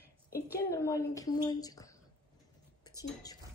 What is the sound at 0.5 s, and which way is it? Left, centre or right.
A woman's voice, centre.